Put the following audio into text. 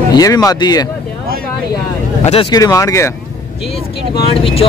ये भी मादी है। अच्छा, इसकी डिमांड क्या है? जी, इसकी डिमांड भी।